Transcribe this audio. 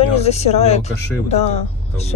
Не засирает. Не алкаши вот да. Эти, там.